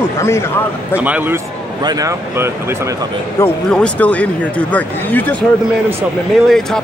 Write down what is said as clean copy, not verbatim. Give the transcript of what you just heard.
I mean, I might lose right now, but at least I made top 8. Yo, we're still in here, dude. Look, you just heard the man himself, man. Melee top.